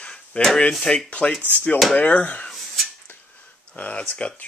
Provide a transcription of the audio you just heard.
The air intake plate's still there. It's got